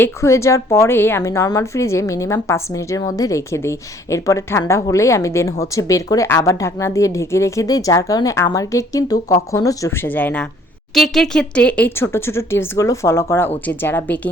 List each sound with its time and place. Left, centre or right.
0.0 s a woman's voice: centre